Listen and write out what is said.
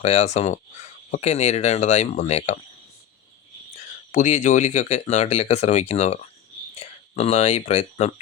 പ്രയാസമോ ഒക്കെ നേരിടേണ്ടതായും വന്നേക്കാം. പുതിയ ജോലിക്കൊക്കെ നാട്ടിലൊക്കെ ശ്രമിക്കുന്നവർ നന്നായി പ്രയത്നം.